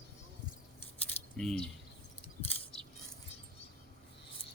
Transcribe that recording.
นี่